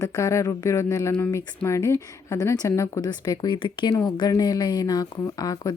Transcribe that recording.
ಖಾರ ರುಬ್ಬಿರೋದನ್ನೆಲ್ಲನೂ ಮಿಕ್ಸ್ ಮಾಡಿ ಅದನ್ನು ಚೆನ್ನಾಗಿ ಕುದಿಸ್ಬೇಕು. ಇದಕ್ಕೇನು ಒಗ್ಗರಣೆ ಎಲ್ಲ ಏನು ಹಾಕೋದು.